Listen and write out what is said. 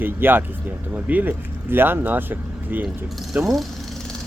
Якісні автомобілі для наших клієнтів. Тому.